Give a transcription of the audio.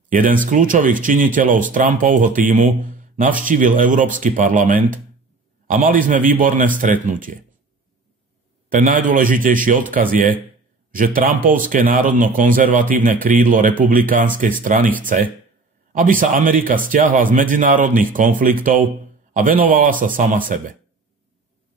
Jeden z kľúčových činiteľov z Trumpovho tímu navštívil Európsky parlament a mali sme výborné stretnutie. Ten najdôležitejší odkaz je, že trumpovské národno-konzervatívne krídlo republikánskej strany chce, aby sa Amerika stiahla z medzinárodných konfliktov a venovala sa sama sebe.